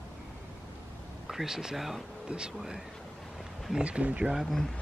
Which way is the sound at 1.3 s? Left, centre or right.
Centre.